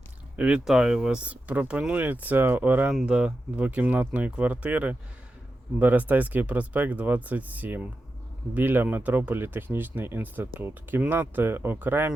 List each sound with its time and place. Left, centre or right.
0.3 s speech: centre